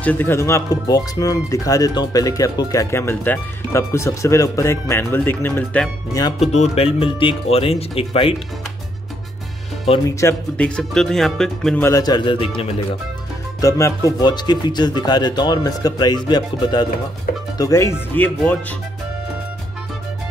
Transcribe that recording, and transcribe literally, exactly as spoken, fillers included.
दिखा दूंगा आपको। बॉक्स में मैं दिखा देता हूँ पहले कि आपको क्या क्या मिलता है। तो आपको सबसे पहले ऊपर एक मैनुअल देखने मिलता है। यहाँ आपको दो बेल्ट मिलती है, एक ऑरेंज एक वाइट, और नीचे आप देख सकते हो तो यहाँ आपको एक पिन वाला चार्जर देखने मिलेगा। तो अब मैं आपको वॉच के फीचर्स दिखा देता हूँ और मैं इसका प्राइस भी आपको बता दूंगा। तो गाइज ये वॉच।